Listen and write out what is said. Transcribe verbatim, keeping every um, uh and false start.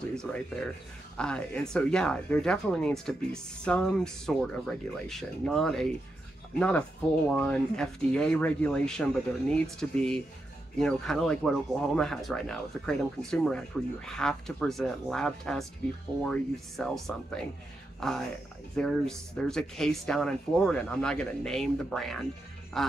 Right there. Uh, and so, yeah, there definitely needs to be some sort of regulation, not a not a full-on F D A regulation, but there needs to be, you know, kind of like what Oklahoma has right now with the Kratom Consumer Act, where you have to present lab tests before you sell something. Uh, there's, there's a case down in Florida, and I'm not gonna name the brand, uh,